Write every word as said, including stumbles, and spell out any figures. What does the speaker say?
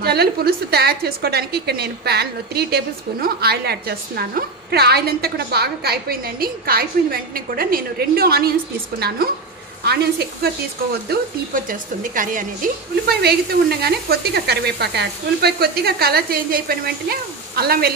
చల్లల పులుసు తయారు చేసుకోవడానికి ఇక్కడ నేను ప్యాన్లో three table spoon oil add చేస్తున్నాను. ఇక్కడ ఆయిల్ అంతా కూడా బాగా కాయిపోయిందండి. కాయిపోయిన వెంటనే కూడా నేను రెండు ఆనియన్స్ తీసుకున్నాను. ఆనియన్స్ ఎక్కువగా తీసుకోవద్దు, తీపి వచ్చేస్తుంది కర్రీ అనేది. ఉల్లిపాయ వేగుతూ ఉండగానే కొద్దిగా కరివేపాకు యాడ్. ఉల్లిపాయ కొద్దిగా కలర్ చేంజ్ అయిపోయిన వెంటనే అల్లం వెల్లుల్లి.